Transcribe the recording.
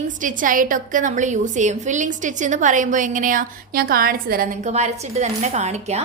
സ്റ്റിച്ചായിട്ടൊക്കെ നമ്മൾ യൂസ് ചെയ്യും. Filling stitch എന്ന് പറയുമ്പോൾ എങ്ങനെയാ ഞാൻ കാണിച്ചു തരാം, നിങ്ങൾക്ക് വരച്ചിട്ട് തന്നെ കാണിക്കാം.